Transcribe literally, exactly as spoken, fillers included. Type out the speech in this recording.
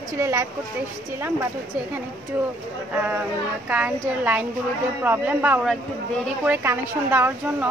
Actually live করতে এসেছিলাম, but হচ্ছে এখানে একটু কারেন্টের লাইনগুলোতে প্রবলেম বা ওরা একটু দেরি করে কানেকশন দেওয়ার জন্য।